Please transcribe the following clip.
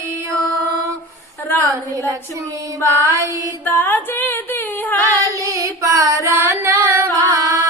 हो। रानी लक्ष्मी बाई ताजे दिहली परनवा।